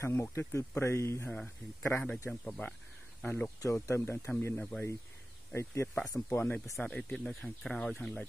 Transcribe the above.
ខាងមុខទៀតគឺព្រៃក្រាស់ដែលចឹងពិបាកលុកចូលទៅ មិនដឹងថាមានអ្វីអីទៀត បសម្ព័ន្ធនៃប្រាសាទអីទៀតនៅខាងក្រោយខាងលិច។